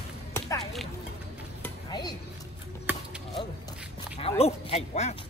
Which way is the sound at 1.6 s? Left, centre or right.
Centre.